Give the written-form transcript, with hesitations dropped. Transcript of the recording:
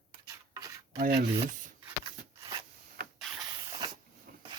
Ayarlıyoruz.